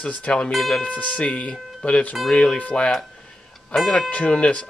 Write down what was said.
This is telling me that it's a C, but it's really flat. I'm going to tune this.